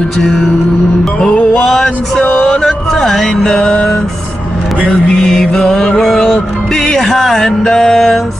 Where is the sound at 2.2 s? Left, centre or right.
Left.